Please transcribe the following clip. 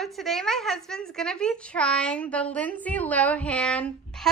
Today my husband's gonna be trying the Lindsay Lohan.